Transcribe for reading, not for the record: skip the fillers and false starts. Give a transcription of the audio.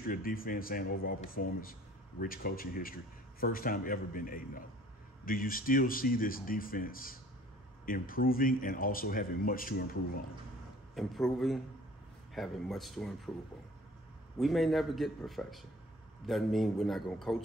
Of defense and overall performance, rich coaching history. First time ever been 8-0. Do you still see this defense improving and also having much to improve on? Improving, having much to improve on. We may never get perfection. Doesn't mean we're not going to coach.